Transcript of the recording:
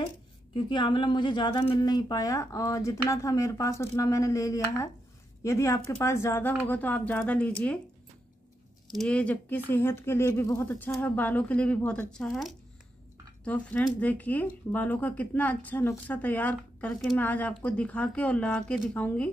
क्योंकि आंवला मुझे ज़्यादा मिल नहीं पाया और जितना था मेरे पास उतना मैंने ले लिया है। यदि आपके पास ज़्यादा होगा तो आप ज़्यादा लीजिए। ये जबकि सेहत के लिए भी बहुत अच्छा है, बालों के लिए भी बहुत अच्छा है। तो फ्रेंड्स देखिए बालों का कितना अच्छा नुस्खा तैयार करके मैं आज आपको दिखा के और लगा के दिखाऊंगी।